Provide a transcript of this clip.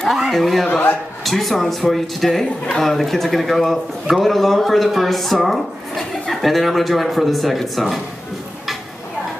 And we have two songs for you today. The kids are going to go it alone for the first song, and then I'm going to join for the second song.